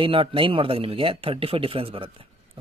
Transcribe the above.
509 ಮಾಡಿದಾಗ ನಿಮಗೆ 35 ಡಿಫ್ರೆನ್ಸ್ ಬರುತ್ತೆ.